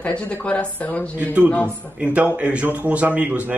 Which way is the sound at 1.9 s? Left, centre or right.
Centre.